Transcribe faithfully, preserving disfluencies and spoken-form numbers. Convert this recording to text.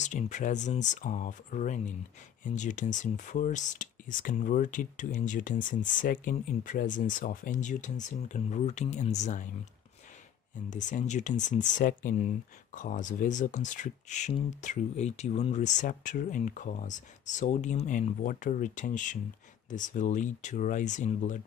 In presence of renin. Angiotensin first is converted to angiotensin second in presence of angiotensin converting enzyme. And this angiotensin second cause vasoconstriction through A T one receptor and cause sodium and water retention. This will lead to rise in blood